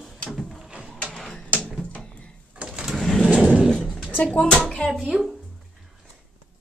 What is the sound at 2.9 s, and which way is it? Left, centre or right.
Bird, centre.